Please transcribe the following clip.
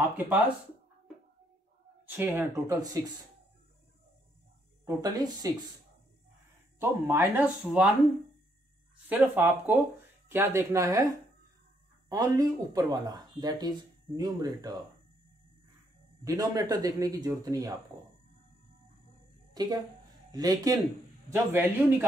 आपके पास 6 हैं, total 6, totally 6। तो -1 सिर्फ आपको क्या देखना है, ओनली ऊपर वाला, that is numerator, denominator देखने की जरूरत नहीं है आपको, ठीक है। लेकिन जब वैल्यू निकाल